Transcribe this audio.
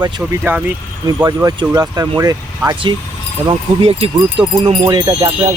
ছবিটা আমি বজবজ চৌরাস্তার মোড়ে আছি এবং খুবই একটি গুরুত্বপূর্ণ মোড় এটা। দেখো।